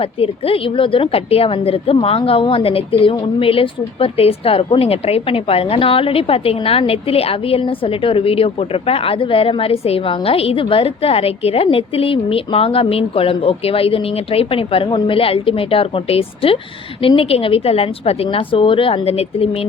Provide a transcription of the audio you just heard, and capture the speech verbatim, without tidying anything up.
வத்திருக்கு, இவ்வளோ தூரம் கட்டியாக வந்திருக்கு. மாங்காவும் அந்த நெத்திலியும் உண்மையிலே சூப்பர் டேஸ்ட்டாக இருக்கும். நீங்கள் ட்ரை பண்ணி பாருங்கள். நான் ஆல்ரெடி பார்த்தீங்கன்னா நெத்திலி அவியல்னு சொல்லிட்டு ஒரு வீடியோ போட்டிருப்பேன். அது வேறு மாதிரி செய்வாங்க. இது வறுத்து அரைக்கிற நெத்திலி மீ மாங்காய் மீன் குழம்பு, ஓகேவா? இது நீங்கள் ட்ரை பண்ணி பாருங்கள், உண்மையிலே அல்டிமேட்டாக இருக்கும் டேஸ்ட்டு. இன்றைக்கி எங்கள் வீட்டில் லன்ச் பார்த்தீங்கன்னா சோறு, அந்த நெத்திலி மீன்.